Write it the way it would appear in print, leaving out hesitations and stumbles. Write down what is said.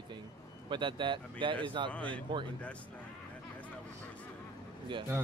But that is not important. That's not what Christ said. Yeah.